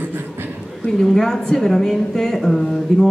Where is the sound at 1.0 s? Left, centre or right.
Centre.